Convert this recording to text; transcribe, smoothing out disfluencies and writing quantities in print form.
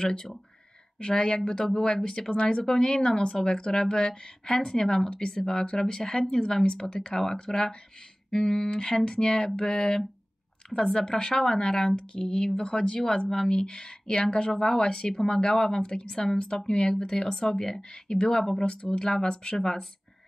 Życiu. Że jakby to było, jakbyście poznali zupełnie inną osobę, która by chętnie Wam odpisywała, która by się chętnie z Wami spotykała, która chętnie by Was zapraszała na randki i wychodziła z Wami i angażowała się i pomagała Wam w takim samym stopniu jak Wy tej osobie i była po prostu dla Was, przy Was.